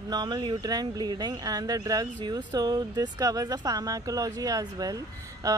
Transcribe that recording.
Abnormal uterine bleeding and the drugs used. So this covers the pharmacology as well.